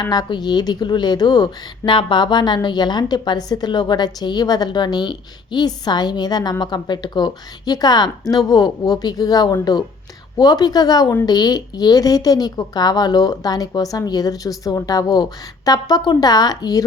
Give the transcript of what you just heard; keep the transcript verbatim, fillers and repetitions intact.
నాకు ఏ దిగులు లేదు, నా బాబా నన్ను ఎలాంటి పరిస్థితుల్లో కూడా చెయ్యి వదలడు అని ఈ సాయి మీద నమ్మకం పెట్టుకో. ఇక నువ్వు ఓపికగా ఉండు. ఓపికగా ఉండి ఏదైతే నీకు కావాలో దానికోసం ఎదురు చూస్తూ ఉంటావో తప్పకుండా ఈ.